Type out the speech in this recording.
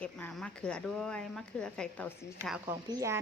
ก็บมะเขือด้วยมะเขือไข่เต่าสีขาวของพี่ยา